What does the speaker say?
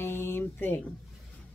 Same thing.